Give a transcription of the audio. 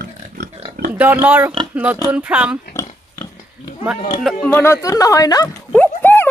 ডনৰ নতুন ফাৰ্ম। নতুন নহয় ন?